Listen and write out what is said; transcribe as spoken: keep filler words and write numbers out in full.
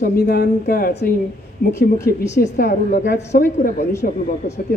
संविधानका चाहिँ मुख्य मुख्य विशेषताहरू लगायत सबै कुरा भनिसक्नु भएको छ।